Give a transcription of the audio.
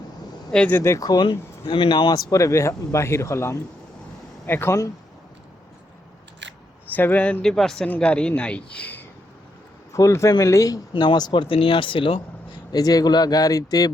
এই যে দেখুন, আমি নামাজ পড়ে বাহির হলাম। এখন 70% গাড়ি নাই। ফুল ফ্যামিলি নামাজ পড়তে নিয়ে আসছিল। এই যে এগুলা গাড়িতে।